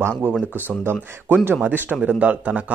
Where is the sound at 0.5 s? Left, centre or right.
Right.